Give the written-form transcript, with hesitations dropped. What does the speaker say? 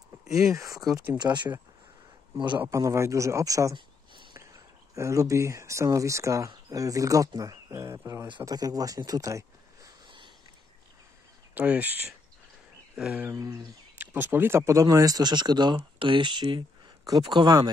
I w krótkim czasie może opanować duży obszar. Lubi stanowiska wilgotne, proszę Państwa, tak jak właśnie tutaj. Tojeść pospolita podobno jest troszeczkę do tojeści kropkowanej.